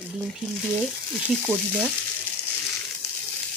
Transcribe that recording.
ডিম ফিম দিয়ে বেশি করি না।